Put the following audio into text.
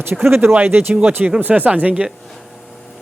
그렇게 들어와야 돼, 지금같이. 그럼 스트레스 안 생겨.